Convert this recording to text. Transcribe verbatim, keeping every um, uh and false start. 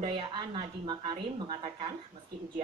Kebudayaan Nadiem Makarim mengatakan meski ujian